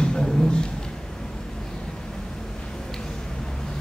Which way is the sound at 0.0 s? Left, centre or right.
Centre.